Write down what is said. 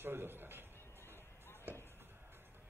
Sur les obstacles.